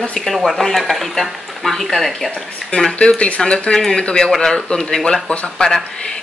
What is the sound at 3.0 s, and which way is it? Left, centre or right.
Speech, left.